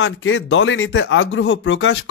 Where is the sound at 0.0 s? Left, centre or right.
Left.